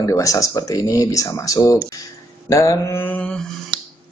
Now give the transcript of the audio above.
Dewasa seperti ini bisa masuk. Dan